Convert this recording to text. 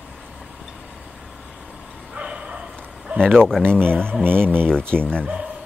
ในโลกอันนี้มีไหมมีอยู่จริงนั่น